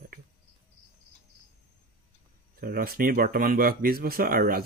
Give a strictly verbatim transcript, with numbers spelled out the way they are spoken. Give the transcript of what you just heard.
ৰশ্মিৰ বৰ্তমান বয়স বিশ বছৰ আৰু।